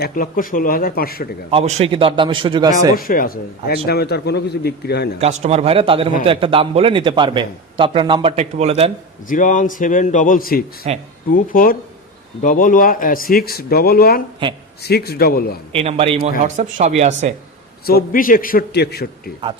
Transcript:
1,16,500 টাকা। অবশ্যই কি দরদামের সুযোগ আছে? অবশ্যই আছে, এক দামে তার কোনো কিছু বিক্রি হয় না। কাস্টমার ভাইরা তাদের মতো একটা দাম বলে নিতে পারবে। তো আপনার নাম্বারটা একটু বলে দেন। 01766 2411611 611। এই নাম্বারে ইমো, হোয়াটসঅ্যাপ সবই আছে। 24 61 61। আচ্ছা।